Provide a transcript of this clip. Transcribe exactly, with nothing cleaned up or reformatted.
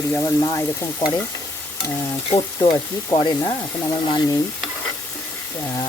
আমার মা এরকম করে, করতো আর কি, করে না এখন, আমার মা নেই।